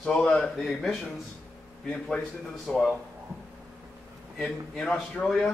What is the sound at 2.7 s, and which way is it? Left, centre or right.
Speech, centre.